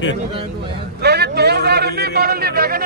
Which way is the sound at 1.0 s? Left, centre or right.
Right.